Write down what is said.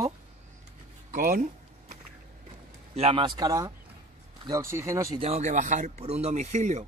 Con la máscara de oxígeno si tengo que bajar por un domicilio.